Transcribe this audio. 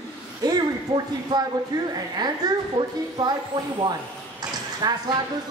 Avery 14.502, and Andrew 14.521. Fast lap goes.